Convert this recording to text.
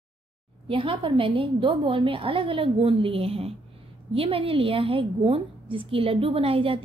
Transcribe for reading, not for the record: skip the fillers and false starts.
यहाँ पर मैंने दो बाउल में अलग अलग गोंद लिए हैं। ये मैंने लिया है गोंद जिसकी लड्डू बनाई जाती।